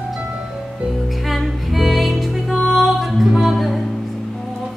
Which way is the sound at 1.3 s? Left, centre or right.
Centre.